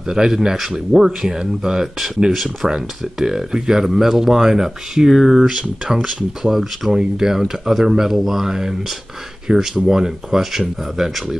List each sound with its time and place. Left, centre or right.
0.0 s speech: centre
6.5 s speech: centre
6.9 s speech: centre